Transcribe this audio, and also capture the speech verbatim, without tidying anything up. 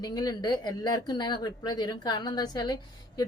ുണ്ട്. എല്ലാവർക്കും ഞാൻ റിപ്ലൈ തരും. കാരണം എന്താ വെച്ചാൽ ഈ